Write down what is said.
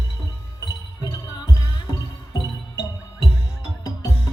ไม่ต้องร้องนะ